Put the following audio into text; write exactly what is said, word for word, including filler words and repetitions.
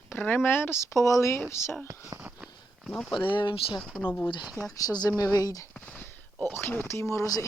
Примерз, повалився. Ну, подивимося, як воно буде, як все з зими вийде. Ох, лютий морози.